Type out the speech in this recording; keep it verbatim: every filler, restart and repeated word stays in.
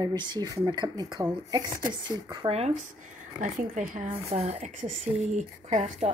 I received from a company called Extcy Crafts. I think they have uh, ecstasy crafts dot.